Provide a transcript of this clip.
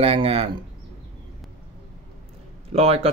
แรงงาน ลอยกระ